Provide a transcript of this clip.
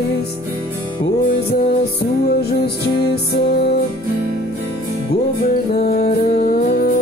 Pois a sua justiça governará.